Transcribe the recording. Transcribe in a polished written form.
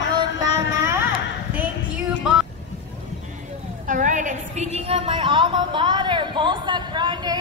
Ba má. Thank you, Mom. All right, and speaking of my alma mater, Bolsa Grande.